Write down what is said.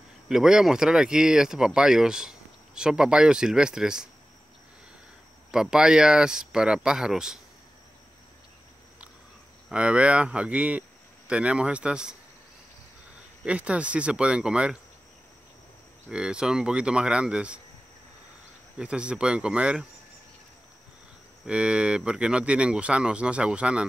Les voy a mostrar aquí estos papayos. Son papayos silvestres. Papayas para pájaros. A ver, vea, aquí tenemos estas. Estas sí se pueden comer. Son un poquito más grandes. Estas sí se pueden comer. Porque no tienen gusanos, no se agusanan.